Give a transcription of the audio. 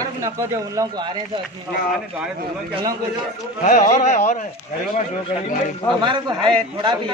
नको दे, उन लोगों को आ रहे हैं तो है और है और है। हमारे को है थोड़ा भी।